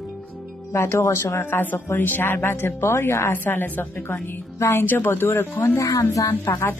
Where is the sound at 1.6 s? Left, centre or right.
Left.